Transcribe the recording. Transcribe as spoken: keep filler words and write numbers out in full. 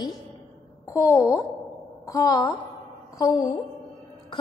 खो, खौ, खौ.